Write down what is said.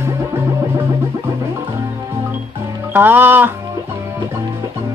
Ah.